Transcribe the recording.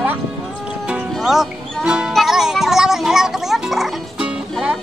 Oh. Wala, wala, wala, wala.